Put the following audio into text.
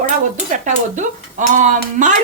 కూడా వద్దు, పెట్టవద్దు. మాడి.